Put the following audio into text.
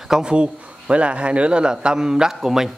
Công phu, với là hai nữa là tâm đắc của mình.